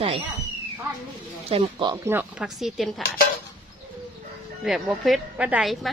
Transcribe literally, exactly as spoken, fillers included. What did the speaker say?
ใส่ ใส่หมกกอกพี่น้องผักซีเต็มถาด แบบบ่เผ็ดว่าใดมา